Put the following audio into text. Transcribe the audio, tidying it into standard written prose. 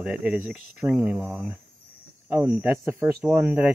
It is extremely long. Oh, and that's the first one that I